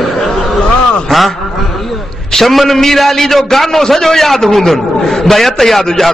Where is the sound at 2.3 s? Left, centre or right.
Centre.